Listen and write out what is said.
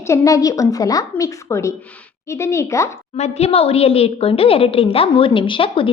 ಚೆನ್ನಾಗಿ ಒಂದ್ಸಲ ಮಿಕ್ಸ್ ಕೊಡಿ. ಇದನ್ನೀಗ ಮಧ್ಯಮ ಉರಿಯಲ್ಲಿ ಇಟ್ಕೊಂಡು 2ರಿಂದ 3 ನಿಮಿಷ ಕುದಿ.